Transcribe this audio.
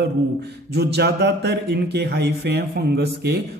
Root. जो ज्यादातर इनके हाइफे हैं फंगस के,